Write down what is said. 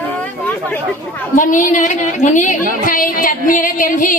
วันนี้นะ วันนี้ใครจัดเมียได้เต็มที่